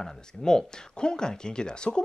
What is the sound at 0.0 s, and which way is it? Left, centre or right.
Speech, centre.